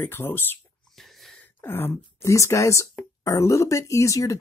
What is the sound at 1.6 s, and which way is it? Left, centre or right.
Throat clearing, left.